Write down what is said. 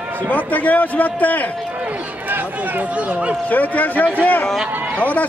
縛ってけよ、縛って。集中集中。顔出。